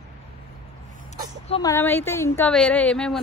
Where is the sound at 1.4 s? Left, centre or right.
Centre.